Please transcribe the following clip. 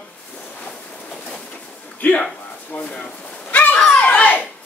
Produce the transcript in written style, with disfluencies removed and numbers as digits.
Kia! Last one now.